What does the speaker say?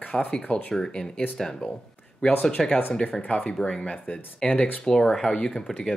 Coffee culture in Istanbul. We also check out some different coffee brewing methods and explore how you can put together